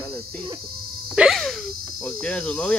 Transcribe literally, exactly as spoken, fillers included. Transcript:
El piso. O tiene su novia.